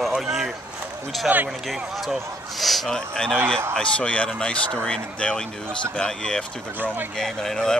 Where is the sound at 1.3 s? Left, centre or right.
Right.